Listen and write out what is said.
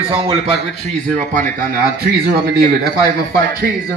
Some whole part with 3-0 upon it, and 3-0 me deal with. If I even 5 3-0.